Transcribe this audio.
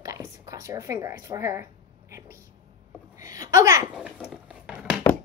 Guys, cross your fingers for her and me. Okay.